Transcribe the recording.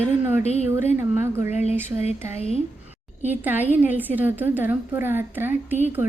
ನೋಡಿ, ಇವರೇ ನಮ್ಮ ಗೊಲ್ಲಹಳ್ಳೇಶ್ವರಿ ತಾಯಿ. ಈ ತಾಯಿ ನೆಲೆಸಿರೋದು ಧರ್ಮಪುರ ಹತ್ರ ಟಿ.